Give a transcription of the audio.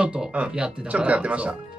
ょっとやってたから。ちょっとやってました。